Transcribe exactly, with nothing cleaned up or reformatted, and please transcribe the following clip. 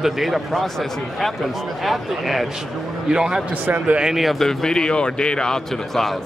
The data processing happens at the edge. You don't have to send any of the video or data out to the cloud.